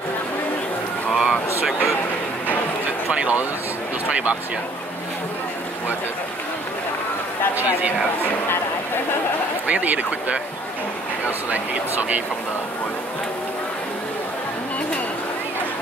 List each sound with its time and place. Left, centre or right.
1.1 s a sound: centre
3.1 s speech: right
9.7 s speech: right
11.5 s speech: right